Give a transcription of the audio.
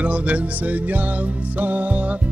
De enseñanza.